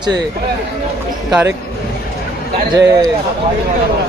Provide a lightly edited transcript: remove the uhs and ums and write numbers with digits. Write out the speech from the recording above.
चे कार्य जे.